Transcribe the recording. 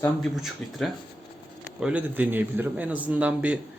1,5 litre. Öyle de deneyebilirim. En azından bir